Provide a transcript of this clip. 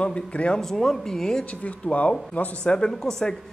Criamos um ambiente virtual, nosso cérebro não consegue.